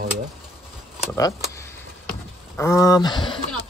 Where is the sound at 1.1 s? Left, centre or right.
Centre.